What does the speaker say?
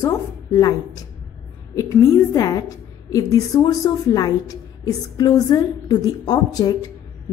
Of light. It means that if the source of light is closer to the object,